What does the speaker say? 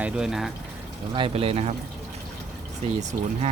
ด้วยนะฮะเดี๋ยวไล่ไปเลยนะครับ 405